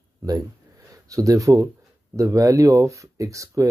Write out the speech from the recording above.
9. So therefore the value of x square